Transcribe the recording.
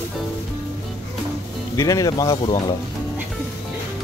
பிரியாணியில் மாங்காய் போடுவாங்களா?